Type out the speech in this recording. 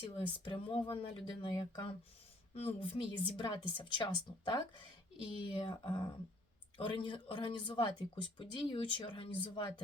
Цілеспрямована, людина, яка, ну, вміє зібратися вчасно, так? І організувати якусь подію чи організувати.